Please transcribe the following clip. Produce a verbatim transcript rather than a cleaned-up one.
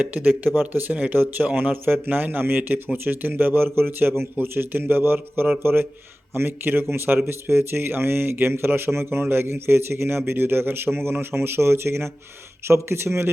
প্যাডটি দেখতে পারতেছেন, এটা হচ্ছে honour pad nine. আমি এটি পঁচিশ দিন ব্যবহার করেছি এবং পঁচিশ দিন ব্যবহার করার পরে আমি কীরকম সার্ভিস পেয়েছি, আমি গেম খেলার সময় কোনো ল্যাগিং পেয়েছি কিনা, ভিডিও দেখার সময় কোনো সমস্যা হয়েছে কিনা, সব কিছু মিলিয়ে।